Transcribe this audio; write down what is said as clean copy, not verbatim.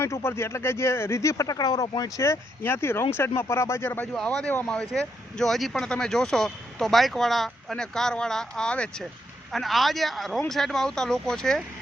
Point ઉપરથી, એટલે કે જે રીધિ ફટાકડાવાળો પોઈન્ટ છે ત્યાંથી રોંગ સાઈડમાં પરાબાજાર બાજુ આવવા દેવામાં આવે છે. જો હજી પણ તમે જોશો તો બાઇકવાળા અને કારવાળા આ આવે જ છે અને આ જે રોંગ સાઈડમાં આવતા લોકો છે.